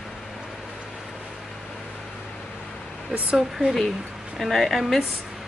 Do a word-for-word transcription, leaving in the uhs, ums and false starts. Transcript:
It's so pretty, and I, I miss.